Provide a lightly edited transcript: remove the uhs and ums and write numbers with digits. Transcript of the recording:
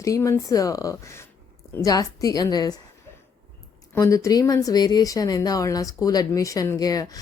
3 months ಜಾಸ್ತಿ, ಅಂದರೆ ಒಂದು 3 ಮಂತ್ಸ್ ವೇರಿಯೇಷನಿಂದ ಅವಳನ್ನ ಸ್ಕೂಲ್ ಅಡ್ಮಿಷನ್ಗೆ.